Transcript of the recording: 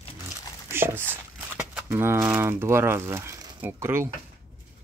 Сейчас на два раза укрыл.